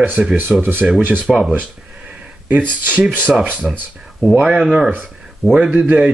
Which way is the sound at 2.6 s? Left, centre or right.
Right.